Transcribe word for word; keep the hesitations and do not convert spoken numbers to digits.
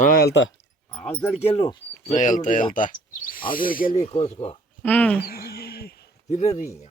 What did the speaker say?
వెళ్తా. అవతలికెళ్ళు. వెళ్తా వెళ్తా. అవతలికెళ్ళి కోసుకో. ఉమ్. తినని.